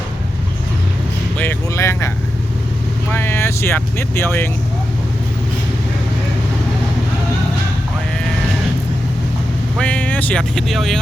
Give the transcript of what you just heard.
เบรกรุนแรงแท้ ไม่เฉียดนิดเดียวเอง ไม่เฉียดนิดเดียวเอง